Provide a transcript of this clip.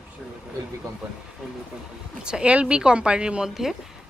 LB company. আচ্ছা, LB কোম্পানির মধ্যে।